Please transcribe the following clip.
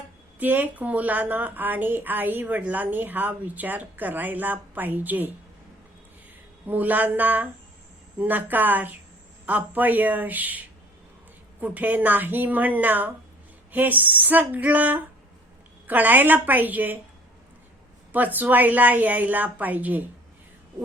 प्रत्येक मुलानं आणि आई वडिलांनी हा विचार करायला पाहिजे. मुलांना नकार, अपयश, कुठे नाही म्हणणं हे सगळं कळायला पाहिजे, पचवायला यायला पाहिजे.